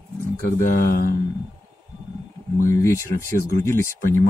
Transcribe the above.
Когда мы вечером все сгрудились и понимали,